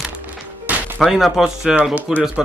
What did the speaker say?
Pani na poczcie albo kurier z